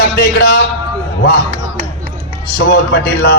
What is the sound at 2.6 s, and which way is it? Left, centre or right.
Speech, left.